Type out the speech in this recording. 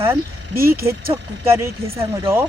미개척 국가를 대상으로.